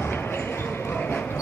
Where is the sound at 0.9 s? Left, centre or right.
Left.